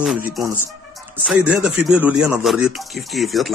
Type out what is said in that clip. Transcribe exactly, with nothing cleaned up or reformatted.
في تونس. السيد هذا في باله اللي أنا ضريته، كيف كيف يطلع.